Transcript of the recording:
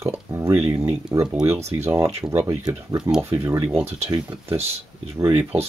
Got really unique rubber wheels. These are actual rubber. You could rip them off if you really wanted to, but this is really positive.